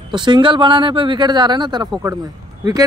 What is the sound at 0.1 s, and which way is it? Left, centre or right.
Speech, centre.